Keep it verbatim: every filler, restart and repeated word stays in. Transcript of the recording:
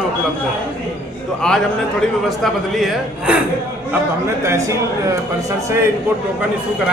उपलब्ध है। तो आज हमने थोड़ी व्यवस्था बदली है। अब हमने तहसील परिसर से इनको टोकन इशू कराया।